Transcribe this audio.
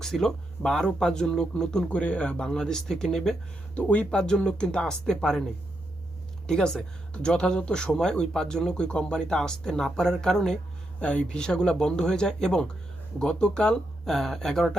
ছিল বা আরও পাঁচজন লোক নতুন করে বাংলাদেশ থেকে নেবে। তো ওই পাঁচজন লোক কিন্তু আসতে পারেনি, ঠিক আছে। তো যথাযথ সময় ওই পাঁচজন লোক ওই কোম্পানিতে আসতে না পারার কারণে এই ভিসাগুলো বন্ধ হয়ে যায় এবং গতকাল 11টা।